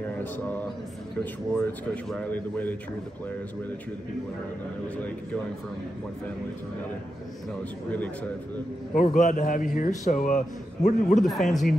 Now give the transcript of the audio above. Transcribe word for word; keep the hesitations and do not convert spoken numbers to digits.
I saw Coach Schwartz, Coach Riley, the way they treated the players, the way they treated the people around them. It was like going from one family to another, and I was really excited for that. Well, we're glad to have you here. So, uh, what do, what do the fans need